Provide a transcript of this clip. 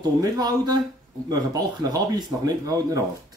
Kanton Nidwalden und machen backene Kabis nach Nidwaldner Art.